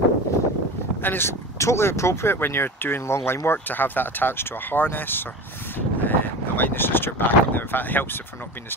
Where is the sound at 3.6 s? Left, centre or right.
Left.